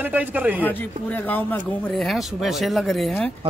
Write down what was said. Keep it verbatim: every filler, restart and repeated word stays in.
Sanitise कर रही है। हाँ जी, पूरे गांव में घूम रहे हैं, सुबह से लग रहे हैं।